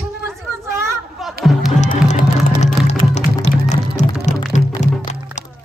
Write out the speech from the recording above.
못 찍었어?